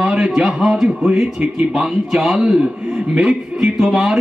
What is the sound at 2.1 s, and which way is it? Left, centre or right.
A man's voice, centre.